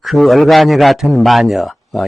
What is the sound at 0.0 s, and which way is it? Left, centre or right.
Speech, centre.